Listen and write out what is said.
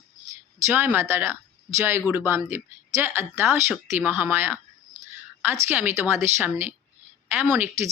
জয় মা তারা, জয় গুরু বামদেব, জয় আদ্যাশক্তি মহামায়া। আজকে আমি তোমাদের সামনে এমন একটি